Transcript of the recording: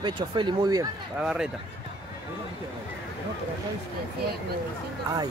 Pecho Feli muy bien para Barreta. Ay.